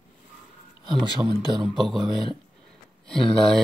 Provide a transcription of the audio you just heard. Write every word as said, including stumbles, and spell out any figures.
Vamos a aumentar un poco, a ver, en la